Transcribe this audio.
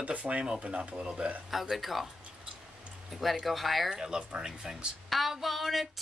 Let the flame open up a little bit. Oh, good call. Like, let it go higher. Yeah, I love burning things. I wanna.